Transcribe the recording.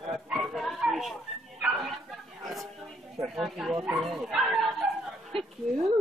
It's a healthy walking around.